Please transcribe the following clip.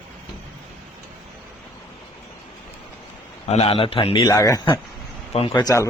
અને આને ઠંડી લાગે, પંખો ચાલુ.